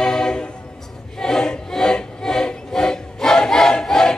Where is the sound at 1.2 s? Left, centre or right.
Centre.